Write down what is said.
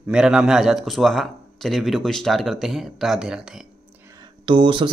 मेरा नाम है आज़ाद कुशवाहा। चलिए वीडियो को स्टार्ट करते हैं। राधे राधे। तो सबसे